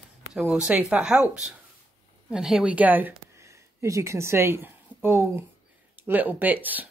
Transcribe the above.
So we'll see if that helps. And here we go. As you can see, all little bits.